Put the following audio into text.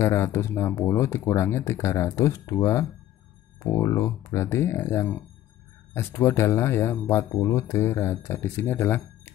360 dikurangi 320, berarti yang S2 adalah ya 40 derajat. Di sini adalah